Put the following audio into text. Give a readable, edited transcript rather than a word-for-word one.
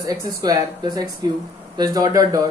X square plus x cube plus dot dot dot.